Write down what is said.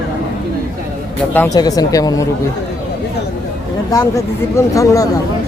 এটার দাম চাইতেছেন কেমন মুরব্বী? এটার দাম চাইতেছি 55,000।